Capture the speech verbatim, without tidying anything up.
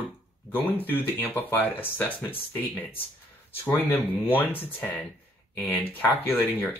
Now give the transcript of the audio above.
Going through the Amplified assessment statements, scoring them one to ten, and calculating your